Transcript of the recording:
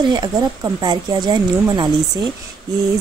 है। अगर आप कंपेयर किया जाए न्यू मनाली से, ये।